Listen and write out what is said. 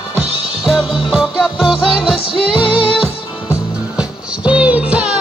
Never forget those endless years. Streets.